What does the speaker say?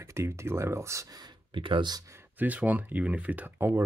activity levels, because this one, even if it